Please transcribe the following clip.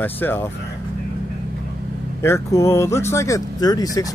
Myself. Aircooled, looks like a 36